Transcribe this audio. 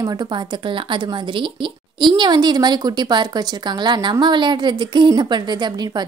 மட்டும் பார்த்துக்கலாம். அது மாதிரி இங்கே வந்து இது மாதிரி குட்டி பார்க் வச்சுருக்காங்களா, நம்ம விளையாடுறதுக்கு என்ன பண்ணுறது அப்படின்னு.